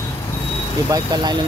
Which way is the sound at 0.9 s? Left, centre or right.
Right.